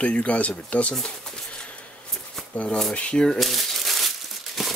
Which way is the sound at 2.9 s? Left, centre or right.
Left.